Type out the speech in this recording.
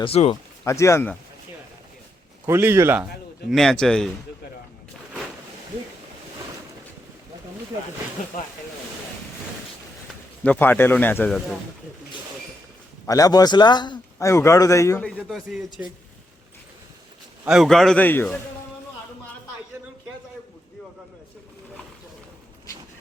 શું સાચી વાત ને? ખુલી ગયું લા નેચે એ. જો ફાટેલો નેચે જતો. અલ્યા બસલા, અહીં ઉઘાડું થઈ ગયું. લઈ જતો હશે એ છેક. અહીં ઉઘાડું થઈ ગયું. આડું મારે તો આઈ જાય ને ખેંચ. આ બુદ્ધિ વગરનો હશે.